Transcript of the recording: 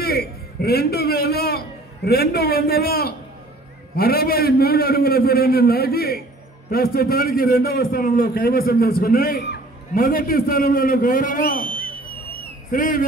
2263 అడుగుల దూరాన్ని లాగి ప్రస్తుతానికి రెండవ స్థానంలో కైవసం చేసుకున్నాయి. మొదటి స్థానంలో గౌరవ శ్రీ.